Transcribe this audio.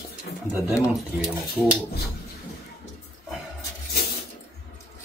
Da demonstrujemo to.